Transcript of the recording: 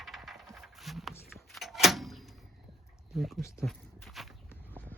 Якось так.